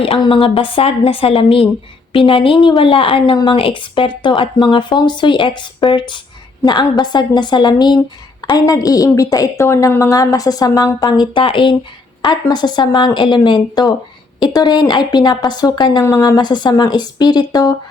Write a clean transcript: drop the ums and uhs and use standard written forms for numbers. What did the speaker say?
Ang mga basag na salamin. Pinaniniwalaan ng mga eksperto at mga feng shui experts na ang basag na salamin ay nag-iimbita ito ng mga masasamang pangitain at masasamang elemento. Ito rin ay pinapasukan ng mga masasamang espiritu.